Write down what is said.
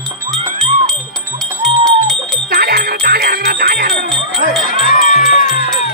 தாலியா இருக்கிற, தாலியா இருக்கிற, தாலியா இருக்கிற.